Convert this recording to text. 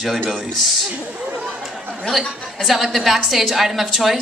Jelly Bellies. Really? Is that like the backstage item of choice?